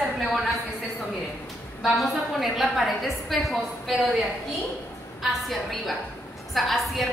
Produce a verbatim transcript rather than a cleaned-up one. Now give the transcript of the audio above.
Plebonas, es esto, miren. Vamos a poner la pared de espejos, pero de aquí hacia arriba. O sea, hacia